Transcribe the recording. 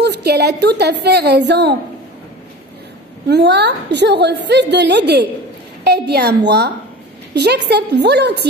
Qu'elle a tout à fait raison. Moi, je refuse de l'aider. Eh bien, moi, j'accepte volontiers.